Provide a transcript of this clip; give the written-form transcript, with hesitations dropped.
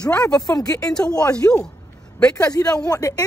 Driver from getting towards you because he don't want the